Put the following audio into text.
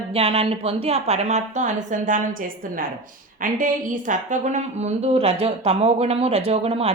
జ్ఞానాన్ని పొంది ఆ పరమాత్మ అనుసంధానం చేస్తున్నారు. అంటే ఈ సత్వగుణం ముందు తమోగుణము రజోగుణము.